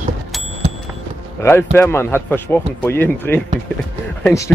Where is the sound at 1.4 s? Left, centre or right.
Centre.